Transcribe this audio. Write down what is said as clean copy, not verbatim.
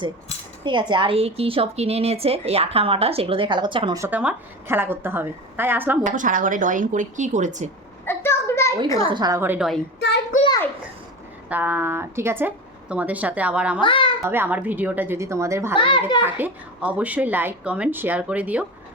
ঠিক আছে, আর এই কী সব কিনে এনেছে, এই আঠা মাটা, সেগুলো দিয়ে খেলা করছে। এখন ওর সাথে আমার খেলা করতে হবে, তাই আসলাম। দেখো সারা ঘরে ড্রয়িং করে কি করেছে, ওই করেছে সারা ঘরে ড্রয়িং। তা ঠিক আছে, তোমাদের সাথে আবার আমার হবে। আমার ভিডিওটা যদি তোমাদের ভালো লেগে থাকে অবশ্যই like, comment, share করে দিও।